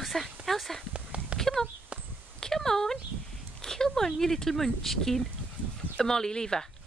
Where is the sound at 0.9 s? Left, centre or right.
Right.